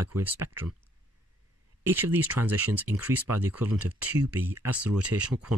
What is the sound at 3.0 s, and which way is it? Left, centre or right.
Speech, right.